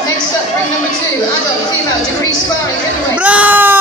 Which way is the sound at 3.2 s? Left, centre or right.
Centre.